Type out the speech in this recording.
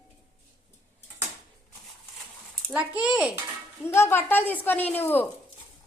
Lucky, ఇంకో గొట్టాలు తీసుకొని నువ్వు.